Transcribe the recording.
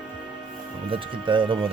Tabunta chikita yo, tabunta.